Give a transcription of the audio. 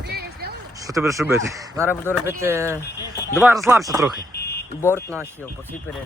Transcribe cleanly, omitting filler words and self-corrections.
Що ти будеш робити? Зараз буду робити Давай розслабся трохи. Борт на heel по фліпері.